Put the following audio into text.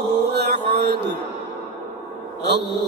أحد.